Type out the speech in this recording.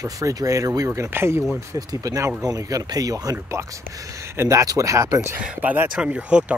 Refrigerator. We were going to pay you $150, but now we're only going to pay you $100. And that's what happens. By that time, you're hooked.